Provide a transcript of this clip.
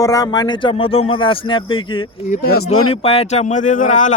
मानेच्या मधोमध असण्यापैकी जर दोन्ही पायाच्या मध्ये जर आला.